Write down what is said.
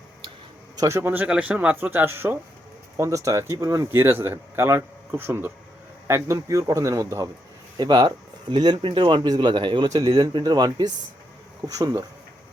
650-এর collection মাত্র 450 টাকা। কী পরিমাণ গের আছে দেখেন, কালার খুব সুন্দর, একদম পিওর কটনের মধ্যে হবে। এবার লিলেন প্রিন্টের ওয়ান পিসগুলো দেখায়। এগুলো হচ্ছে লিলেন প্রিন্টের ওয়ান পিস, খুব সুন্দর।